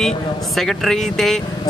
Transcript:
Secretary tei.